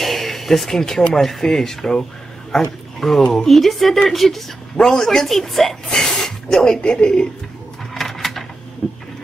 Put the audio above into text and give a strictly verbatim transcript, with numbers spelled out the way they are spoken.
This can kill my fish, bro. I, bro. You just said they're just Bro, fourteen cents. No, I didn't.